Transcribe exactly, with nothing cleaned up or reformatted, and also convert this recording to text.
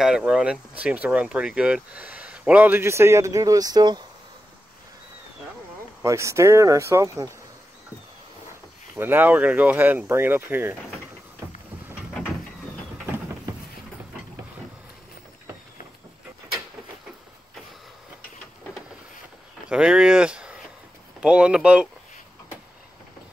Had it running. It seems to run pretty good. What all did you say you had to do to it still? I don't know. Like steering or something. But now we're gonna go ahead and bring it up here. So here he is, pulling the boat.